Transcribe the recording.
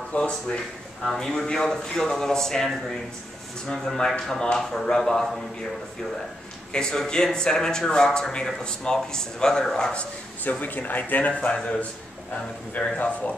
Closely, you would be able to feel the little sand grains, and some of them might come off or rub off, and we'd be able to feel that. Okay, so again, sedimentary rocks are made up of small pieces of other rocks, so if we can identify those, it can be very helpful.